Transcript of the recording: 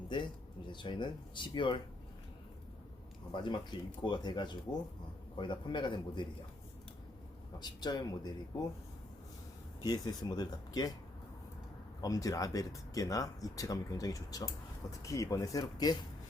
근데 이제 저희는 12월 마지막 주에 입고가 돼가지고 거의 다 판매가 된 모델이에요. 십자형 모델이고 BSS 모델답게 엄지 라벨의 두께나 입체감이 굉장히 좋죠. 특히 이번에 새롭게